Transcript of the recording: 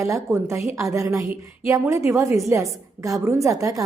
कोणताही आधार नाही. यामुळे दिवा विझल्यास घाबरून जाता.